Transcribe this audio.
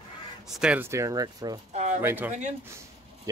Standard steering rack for the meantime. Rack and pinion?